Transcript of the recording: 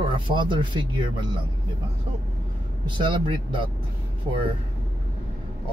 Or a father figure man lang, di ba? So, we celebrate that for.